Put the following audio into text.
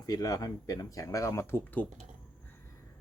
ฟิตแล้วให้มันเป็นน้ำแข็งแล้วก็เอามาทุบๆ